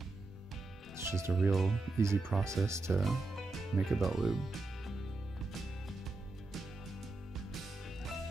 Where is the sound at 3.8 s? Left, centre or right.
Centre.